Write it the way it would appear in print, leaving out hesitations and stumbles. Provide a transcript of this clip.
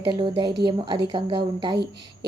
ధైర్యము అధికంగా ఉంటాయి.